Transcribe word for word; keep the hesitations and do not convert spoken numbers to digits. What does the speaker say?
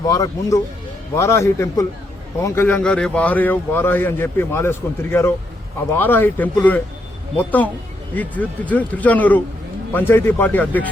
వారకు ముందు వారాహి టెంపుల్ పవన్ కళ్యాణ్ గారు ఏ వారాహి వారాహి అని చెప్పి మాలేసుకొని తిరిగారో ఆ వారాహి టెంపుల్ మొత్తం ఈ తిరు- తిరు- తిరుచానూరు పంచాయతీ పార్టీ అధ్యక్షుడు.